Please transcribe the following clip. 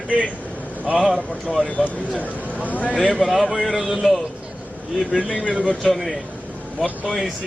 ఆహార పట్ల వాడికి పంపించారు. రేపు రాబోయే రోజుల్లో ఈ బిల్డింగ్ మీద కూర్చొని మొత్తం ఈ